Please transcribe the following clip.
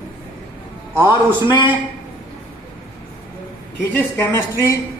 और उसमें physics, chemistry.